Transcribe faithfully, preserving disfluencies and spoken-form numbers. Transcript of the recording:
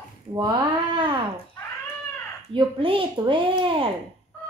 Wow! You play it well.